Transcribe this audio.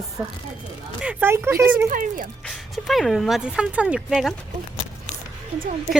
사이코 이거 18위안. 18이면 얼마지? 3,600원? 괜찮은데?